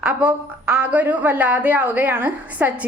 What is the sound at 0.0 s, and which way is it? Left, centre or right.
A woman's voice, right.